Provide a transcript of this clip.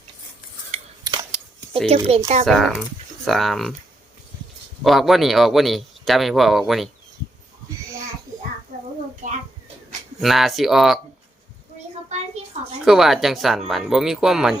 ไปจุกเป็นต่อ 4 3 3 ออกบ่นี่ ออกบ่นี่ จับให้พ่อออกบ่นี่ น่าสิออก น่าสิออก คือว่าจังสั่นบัดบ่มีความมั่น